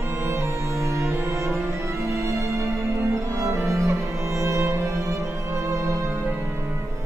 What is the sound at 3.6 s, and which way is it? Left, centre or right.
Music, right.